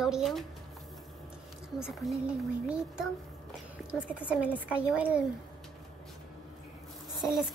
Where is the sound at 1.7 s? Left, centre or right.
Centre.